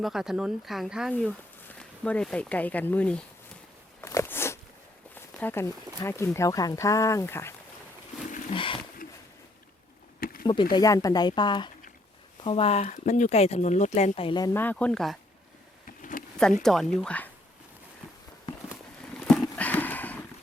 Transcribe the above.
บ่ค่ะถนนข้างทางอยู่ บ่ได้ไปไกลกันมื้อนี้ ถ้ากันหากินแถวข้างทางค่ะ บ่เป็นตาย้านปานใดป่า เพราะว่ามันอยู่ไกลถนนรถแล่นไปแล่นมาคนก็ สัญจรอยู่ค่ะ